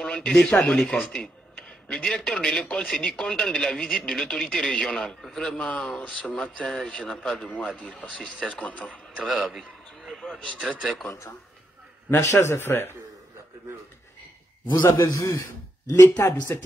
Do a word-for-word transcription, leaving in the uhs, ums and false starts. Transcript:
l'état de l'école. Le directeur de l'école s'est dit content de la visite de l'autorité régionale. Vraiment, ce matin, je n'ai pas de mots à dire parce que je suis très content, très ravi. Je suis très très content. Mes chers frères, vous avez vu l'état de cette